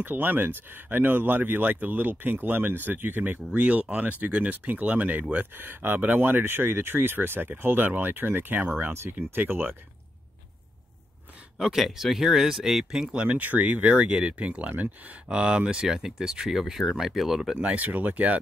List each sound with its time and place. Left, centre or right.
0.0 s speech: right
4.2 s speech: right
8.9 s speech: right
9.4 s speech: right
11.5 s speech: centre
13.3 s speech: right; by 17.6 s centre
17.6 s speech: right